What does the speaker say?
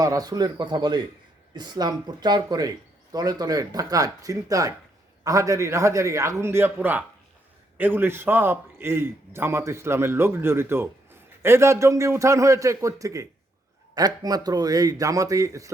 রাসুলের কথা বলে, ইসলাম প্রচার করে, তলে তলে ডাকাত, ছিনতাই, আহাজারি রাহাজারি, আগুন দিয়া পোড়া, এগুলি সব এই জামাত ইসলামের লোক জড়িত। এদের জঙ্গি উত্থান হয়েছে কোত্থেকে? একমাত্র এই জামাতে ইসলাম।